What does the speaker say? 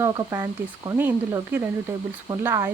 ఒక ప్యాన్ తీసుకొని ఇందులోకి 2 టేబుల్ స్పూన్ల ఆయిల్.